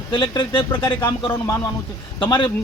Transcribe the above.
કલેક્ટરે તે પ્રકારે કામ કરવાનું માનવાનું છે. તમારે.